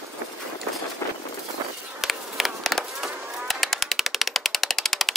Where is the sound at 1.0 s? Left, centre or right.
Left.